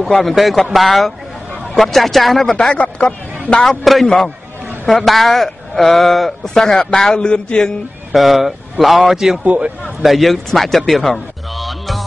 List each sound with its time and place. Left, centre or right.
0.0 s speech: centre
2.5 s a man's voice: left
3.8 s a man's voice: centre
8.1 s a man's voice: centre
9.4 s a man's voice: right
10.0 s speech: centre